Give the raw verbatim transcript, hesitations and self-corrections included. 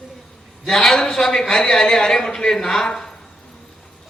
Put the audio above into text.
जनार्दन स्वामी खाली आले. अरे म्हटले, नाथ.